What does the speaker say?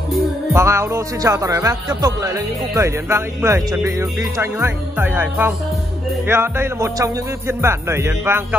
Hoàng Hà Audio xin chào toàn thể bác, tiếp tục lại là những cục đẩy liền vang X10 chuẩn bị được đi cho anh Hạnh tại Hải Phòng. Thì đây là một trong những cái phiên bản đẩy liền vang cao.